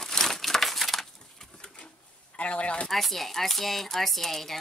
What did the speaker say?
I don't know what it all is. RCA, RCA, RCA.